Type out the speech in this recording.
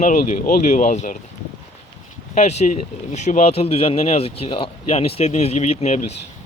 Oluyor. Oluyor bazıları da. Her şey şu batıl düzende ne yazık ki yani istediğiniz gibi gitmeyebilir.